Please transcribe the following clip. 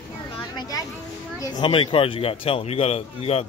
My dad gives How many cards you got? Tell them. You got.